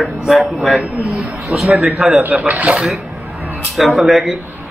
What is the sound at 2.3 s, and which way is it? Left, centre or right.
Speech, right.